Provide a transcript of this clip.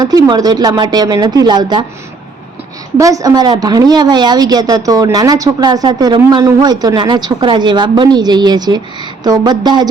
નથી મળતો, એટલા માટે અમે નથી લાવતા. બસ અમારા ભાણિયાભાઈ આવી ગયા હતા, તો નાના છોકરા સાથે રમવાનું હોય તો નાના છોકરા જેવા બની જઈએ છીએ. તો બધા જ.